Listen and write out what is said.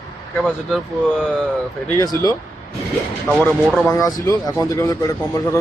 Capacitor ফেটে গেছিলো, তারপরে মোটর ভাঙা ছিল। এখন থেকে আমাদের কম্প্রেসার।